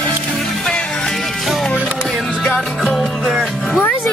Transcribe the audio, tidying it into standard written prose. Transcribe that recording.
Where is he?